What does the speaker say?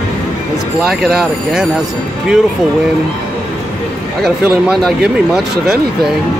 Let's black it out again. That's a beautiful win. I got a feeling it might not give me much of anything.